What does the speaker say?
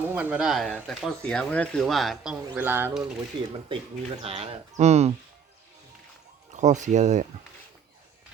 ของมันมาได้อะแต่ข้อเสียมันก็คือว่าต้องเวลานู่นหัวฉีดมันติดมีปัญหานะ ข้อเสียเลยอะ